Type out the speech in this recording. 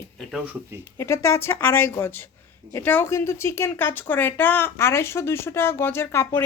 এটাও সুতি। এটাতে আছে 2.5 গজ। এটাও কিন্তু চিকেন কাজ করা। এটা 250-200 টাকা গজের কাপড়।